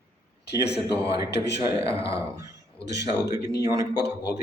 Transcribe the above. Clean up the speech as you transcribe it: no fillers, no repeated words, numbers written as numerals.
ঠিক আছে, তো আরেকটা বিষয়, ওদেরকে নিয়ে অনেক কথা বলতে।